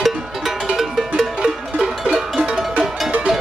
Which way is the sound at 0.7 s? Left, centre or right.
Centre.